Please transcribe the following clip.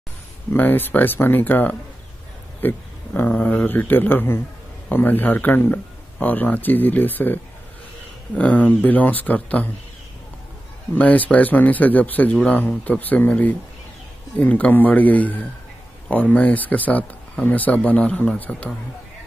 मैं spice money का एक रिटेलर हूँ और मैं झारखंड और रांची ज़िले से बिलोंग्स करता हूँ। मैं स्पाइस मनी से जब से जुड़ा हूँ तब से मेरी इनकम बढ़ गई है और मैं इसके साथ हमेशा बना रहना चाहता हूँ।